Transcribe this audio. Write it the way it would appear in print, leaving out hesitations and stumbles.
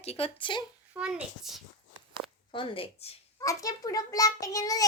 কি করছে? ফোন দেখছি। ফোন দেখছি। আজকে পুরো ব্লগটা কিন্তু।